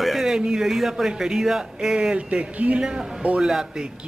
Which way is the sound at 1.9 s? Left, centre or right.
Right.